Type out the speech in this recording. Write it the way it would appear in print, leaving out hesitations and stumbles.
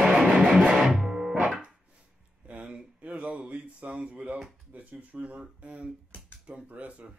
And here's how the lead sounds without the Tube Screamer and compressor.